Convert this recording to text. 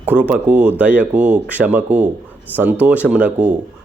కృపకు, దయకు, క్షమకు, సంతోషమునకు.